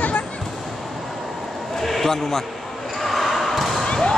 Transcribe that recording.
Tuan rumah.